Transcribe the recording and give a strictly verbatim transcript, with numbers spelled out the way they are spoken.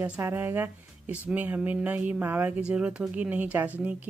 जैसा रहेगा। इसमें हमें न ही मावा की ज़रूरत होगी, न ही चाशनी की।